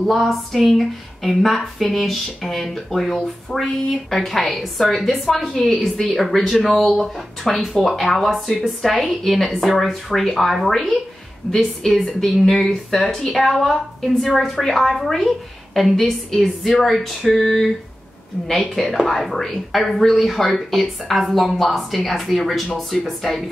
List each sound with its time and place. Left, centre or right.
0.0 s a woman's voice: centre
11.4 s a woman's voice: centre
11.8 s a woman's voice: centre